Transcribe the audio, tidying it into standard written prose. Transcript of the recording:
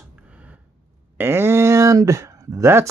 And that's